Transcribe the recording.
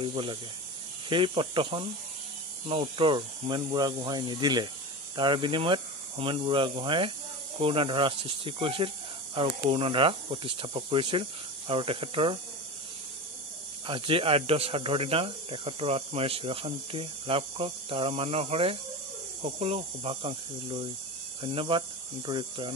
কৰিব লাগে। সেই পত্ৰখনৰ উত্তৰ হোমেন বুঢ়াগোহাঁই নিদিলে। তাৰ বিনিময়ত হোমেন বুঢ়াগোহাঁয়ে কৰুণাধাৰা সৃষ্টি কৰিছিল আৰু কৰুণাধাৰা প্ৰতিষ্ঠাপক কৰিছিল। আৰু তেখেতৰ আজি আদ্য শ্ৰাদ্ধৰ দিনা তেখেতৰ আত্মাই চিৰশান্তি লাভ কৰক তাৰ মানসৰে সকলো শুভাকাংক্ষীলৈ ধন্যবাদ, আন্তৰিক।